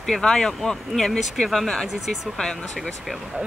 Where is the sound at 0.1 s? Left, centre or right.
Centre.